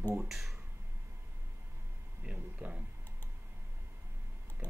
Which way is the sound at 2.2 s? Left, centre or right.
Centre.